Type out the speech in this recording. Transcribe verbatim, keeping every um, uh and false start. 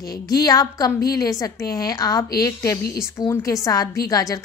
घी आप कम भी ले सकते हैं, आप एक टेबल स्पून के साथ भी गाजर।